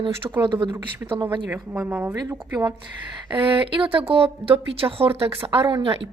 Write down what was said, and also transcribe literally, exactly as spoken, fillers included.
Jedno jest czekoladowe, drugie śmietanowe, nie wiem, moja mama w Lidlu kupiła. E, I do tego do picia Hortex, Aronia i